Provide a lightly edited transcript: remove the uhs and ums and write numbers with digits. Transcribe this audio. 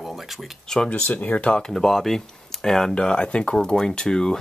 Will next week. So I'm just sitting here talking to Bobby, and I think we're going to